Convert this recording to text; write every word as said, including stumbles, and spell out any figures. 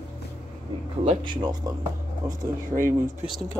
The collection of them, of the three with piston cup.